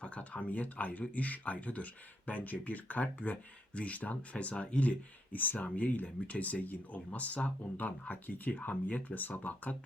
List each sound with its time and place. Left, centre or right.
0.0 s speech: left